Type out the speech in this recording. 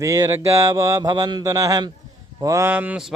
दीर्घावो भवन्तु नः। ॐ।